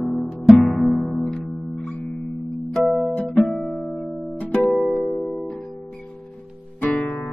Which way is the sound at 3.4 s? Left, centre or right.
Centre.